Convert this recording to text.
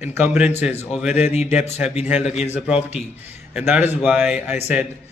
encumbrances or whether any debts have been held against the property. And that is why I said